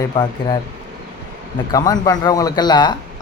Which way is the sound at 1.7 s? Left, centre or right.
Centre.